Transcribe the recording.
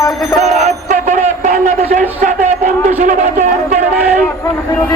তারা কখনো বাংলাদেশের সাথে বন্ধুসুলভ আচরণ করে নাই।